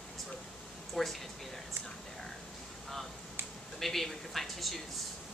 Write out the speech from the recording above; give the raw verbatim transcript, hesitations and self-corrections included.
Because we're forcing it to be there and it's not there. Um, but maybe we could find tissues.